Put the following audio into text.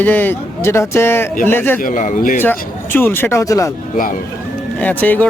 এই যে যেটা হচ্ছে লেজের লাল, লেজ। চুল, সেটা হচ্ছে লাল। লাল। আচ্ছা, এই।